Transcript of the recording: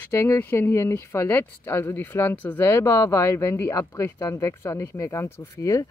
Stängelchen hier nicht verletzt, also die Pflanze selber, weil wenn die abbricht, dann wächst da nicht mehr ganz so viel.